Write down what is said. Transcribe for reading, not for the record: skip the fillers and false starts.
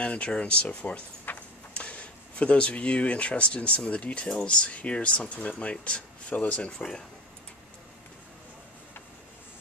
Manager, and so forth. For those of you interested in some of the details, here's something that might fill those in for you.